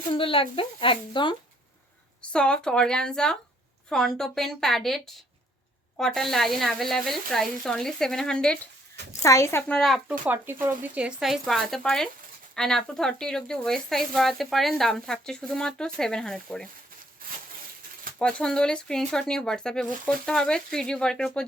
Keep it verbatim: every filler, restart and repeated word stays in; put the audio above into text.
সুন্দর লাগবে একদম soft organza front open padded cotton lining available price is only seven hundred size আপনারা up to forty four অব্দি chest size বাড়াতে পারেন and up to thirty eight অব্দি West size বাড়াতে পারেন দাম থাকছে শুধুমাত্র সেভেন হান্ড্রেড করে পছন্দ হলে স্ক্রিনশট নিয়ে হোয়াটসঅ্যাপে বুক করতে হবে থ্রি ডি ওয়ার্কের ওপর।